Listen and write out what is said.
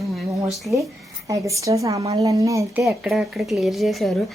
Mostly extra సామాన్లన్నీ అయితే ఎక్కడెక్కడ క్లియర్ చేశారు.